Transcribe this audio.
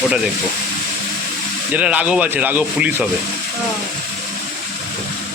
ওটা দেখবো, যেটা রাঘব আছে, রাঘব পুলিশ হবে। ও।